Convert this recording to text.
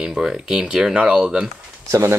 Game Gear. Not all of them. Some of them.